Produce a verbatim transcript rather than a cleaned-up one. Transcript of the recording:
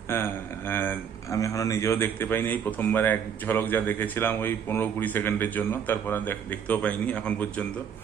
হ্যাঁ, আমি এখনো নিজেও দেখতে পাইনি। এই প্রথমবার এক ঝলক যা দেখেছিলাম ওই পনেরো কুড়ি সেকেন্ডের জন্য, তারপর আর দেখতেও পাইনি এখন পর্যন্ত।